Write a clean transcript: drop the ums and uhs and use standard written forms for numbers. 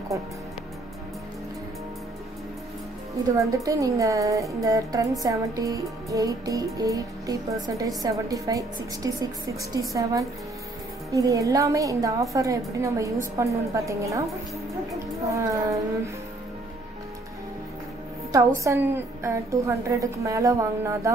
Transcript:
இருக்கும். இது வந்துட்டு நீங்கள் இந்த trend 70, 80, 80%, 75, 66, 67 இது எல்லாமே இந்த ஆஃபரை எப்படி நம்ம யூஸ் பண்ணணுன்னு பார்த்தீங்கன்னா 1200க்கு மேலே வாங்கினா தான்.